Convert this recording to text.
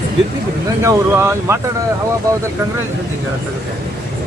ನಂಗೆ ಅವರು ಮಾತಾಡೋ ಹಾವಭಾವದಲ್ಲಿ ಕಂಗ್ರ್ಯಾಚುಲೇಷನ್ ಹಿಂಗೆ ಹೇಳಕ್ಕಾಗುತ್ತೆ.